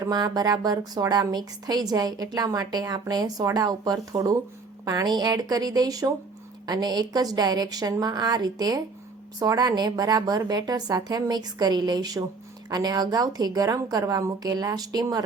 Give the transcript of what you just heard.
માં બરાબર soda mix થઈ જાય એટલા માટે આપણે સોડા ઉપર થોડું પાણી એડ કરી દઈશું અને એક જ ડાયરેક્શનમાં આ રીતે સોડાને બરાબર બેટર સાથે મિક્સ કરી લઈશું અને અગાઉથી ગરમ કરવા મૂકેલા સ્ટીમર.